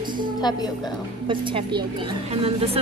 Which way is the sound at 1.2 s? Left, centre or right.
Centre.